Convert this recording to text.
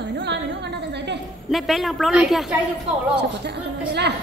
Nej peb leeg plaub leeg kiag.